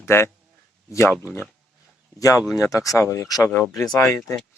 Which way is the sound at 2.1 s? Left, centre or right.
Left.